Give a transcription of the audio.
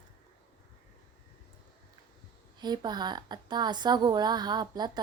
हे पहा, आता असा गोळा हा आपला.